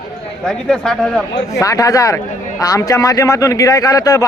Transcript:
सांगितले 60,000. 60,000. आमच्या माध्यमातून गिरायक आलं तर.